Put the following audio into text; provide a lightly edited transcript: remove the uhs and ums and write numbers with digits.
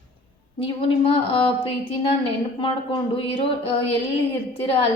ನೀವು ನಿಮ್ಮ ಪ್ರೀತಿನ ನೆನಪು ಮಾಡಿಕೊಂಡು ಇರೋ ಎಲ್ಲಿ ಇರ್ತೀರ.